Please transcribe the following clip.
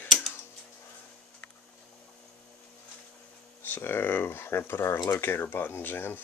So we're going to put our locator buttons in.